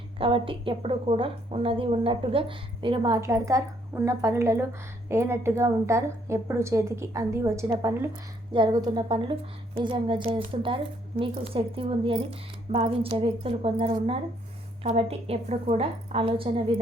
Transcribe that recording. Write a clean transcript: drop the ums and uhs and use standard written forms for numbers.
కాబట్టి ఎప్పుడు కూడా ఉన్నది ఉన్నట్టుగా మీరు మాట్లాడతారు. ఉన్న పనులలో లేనట్టుగా ఉంటారు. ఎప్పుడు చేతికి అంది వచ్చిన పనులు, జరుగుతున్న పనులు నిజంగా చేస్తుంటారు. మీకు శక్తి ఉంది అని భావించే వ్యక్తులు కొందరు ఉన్నారు. కాబట్టి ఎప్పుడు కూడా ఆలోచన విధానం.